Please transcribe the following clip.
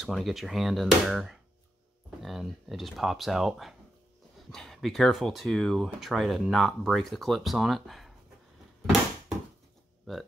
Just want to get your hand in there and it just pops out. Be careful to try to not break the clips on it. But